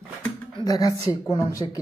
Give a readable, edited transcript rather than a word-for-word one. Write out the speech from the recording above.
দেখাচ্ছি কোন অংশে।